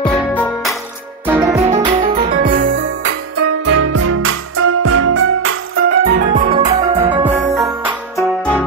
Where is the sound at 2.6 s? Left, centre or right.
Right.